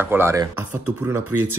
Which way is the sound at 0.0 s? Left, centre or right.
Centre.